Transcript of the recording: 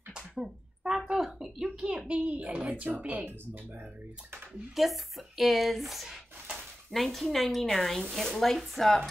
Rocco, you can't be here. You're too big. There's no batteries. This is $19.99. It lights up.